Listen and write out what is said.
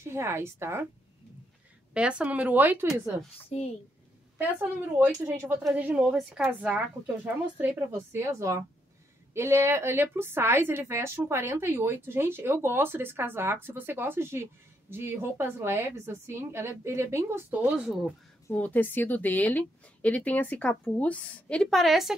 Reais, tá? Peça número 8, Isa? Sim. Peça número 8, gente, eu vou trazer de novo esse casaco que eu já mostrei pra vocês, ó. Ele é plus size, ele veste um 48. Gente, eu gosto desse casaco. Se você gosta de roupas leves, assim, ele é bem gostoso o tecido dele. Ele tem esse capuz. Ele parece